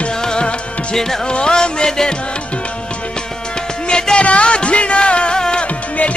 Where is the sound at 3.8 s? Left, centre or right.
Centre.